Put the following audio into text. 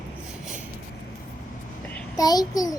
Cycle.